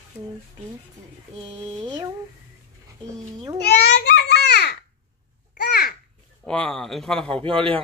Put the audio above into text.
哇，你画的好漂亮。